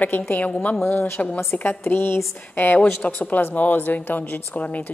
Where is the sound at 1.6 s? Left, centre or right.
Left.